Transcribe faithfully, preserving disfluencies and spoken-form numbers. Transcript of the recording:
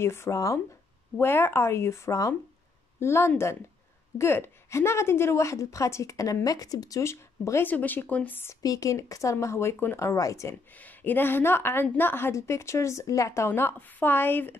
You from? Where are you from? London. Good. هنا غادي نديرو واحد ال pratique، أنا ما كتبتوش، بغيتو باش يكون speaking أكثر ما هو يكون writing. إذا هنا عندنا هاد ال pictures اللي عطاونا five.